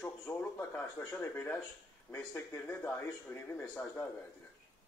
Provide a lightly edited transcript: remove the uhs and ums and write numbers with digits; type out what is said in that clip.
Çok zorlukla karşılaşan ebeler mesleklerine dair önemli mesajlar verdiler.